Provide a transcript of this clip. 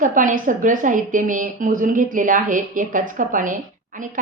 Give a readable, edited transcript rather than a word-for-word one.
कपाने सगळं साहित्य मी मोजून घेतलेलं आहे एकाच कपाने. आणि.